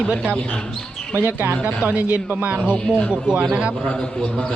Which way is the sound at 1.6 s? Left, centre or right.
Right.